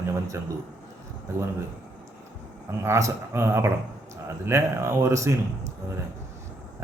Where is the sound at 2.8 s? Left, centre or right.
Right.